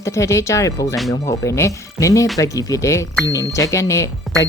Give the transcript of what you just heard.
တစ်ထပ်တည်းကျတဲ့ပုံစံမျိုးမဟုတ်ဘဲနဲ့နည်းနည်း baggy ဖြစ်တဲ့ denim jacket နဲ့